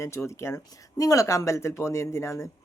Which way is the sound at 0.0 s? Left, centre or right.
Left.